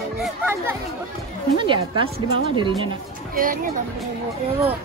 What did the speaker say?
Jangan di atas, di bawah dirinya, Nak. Ya, ini Bu. Ya, Bu.